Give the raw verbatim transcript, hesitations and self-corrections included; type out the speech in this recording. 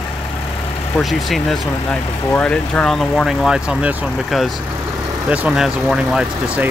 Of course, you've seen this one at night before. I didn't turn on the warning lights on this one because this one has the warning lights disabled.